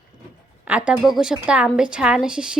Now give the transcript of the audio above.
आता बघू शकता आंबे छान असे.